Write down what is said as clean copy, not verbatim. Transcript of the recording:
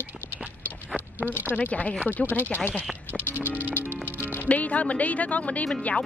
Ừ, coi nó chạy kìa cô chú, coi nó chạy kìa. Đi thôi, mình đi thôi con, mình đi mình dạo.